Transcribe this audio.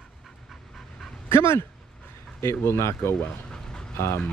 Come on. It will not go well.